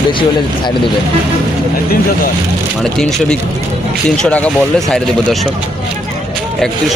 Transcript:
বেশি হলে ছাইড়ে দেবেন? 300। মানে 300 টাকা বললে ছাইড়ে দেবো দর্শক। 31।